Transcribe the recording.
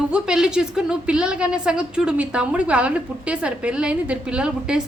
నువ్వు పెళ్లి చేసుకుని నువ్వు పిల్లలు కనే సంగతి చూడు. మీ తమ్ముడికి ఆల్రెడీ పుట్టేశారు, పెళ్ళి అయింది, ఇద్దరు పిల్లలు పుట్టేశారు.